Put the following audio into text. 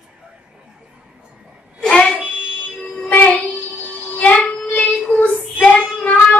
أمن يملك السمع.